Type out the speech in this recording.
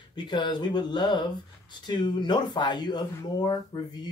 because we would love to notify you of more reviews.